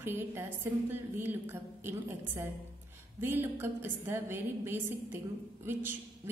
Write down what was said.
Create a simple VLOOKUP in Excel. VLOOKUP is the very basic thing which we